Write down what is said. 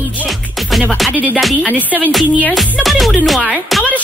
Check. If I never added the daddy, and it's 17 years, nobody would know her. I want.